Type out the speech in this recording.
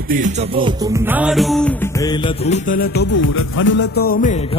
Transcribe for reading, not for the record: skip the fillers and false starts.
తీర్చబోతున్నాడు. వేల దూతలతో బూరధ్వనులతో మేఘ.